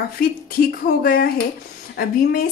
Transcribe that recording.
काफ़ी थिक हो गया है। अभी मैं